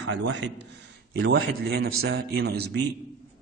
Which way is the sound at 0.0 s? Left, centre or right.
Right.